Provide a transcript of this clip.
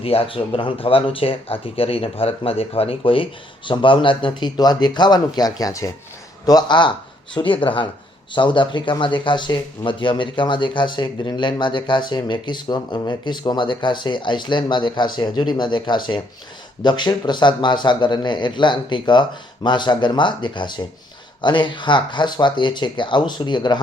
આ ગ્રહણ થવાનું છે. આથી કરીને ભારતમાં દેખવાની કોઈ સંભાવના જ નથી. તો આ દેખાવાનું ક્યાં ક્યાં છે? તો આ સૂર્યગ્રહણ સાઉથ આફ્રિકામાં દેખાશે, મધ્ય અમેરિકામાં દેખાશે, ગ્રીનલેન્ડમાં દેખાશે, મેક્સિકોમાં દેખાશે, આઇસલેન્ડમાં દેખાશે, હજુરીમાં દેખાશે, દક્ષિણ પ્રશાંત મહાસાગર અને એટલાન્ટિક મહાસાગરમાં દેખાશે. અને હા, ખાસ વાત એ છે કે આવું સૂર્યગ્રહણ.